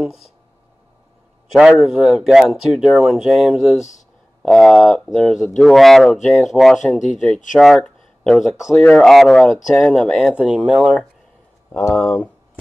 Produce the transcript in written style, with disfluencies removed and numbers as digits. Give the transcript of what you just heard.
Chargers have gotten two Derwin Jameses. There's a dual auto, James Washington, DJ Chark. There was a clear auto out of 10 of Anthony Miller.